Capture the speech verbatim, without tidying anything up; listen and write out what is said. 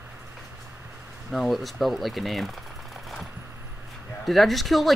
No, it was spelled like a name. Yeah. Did I just kill, like,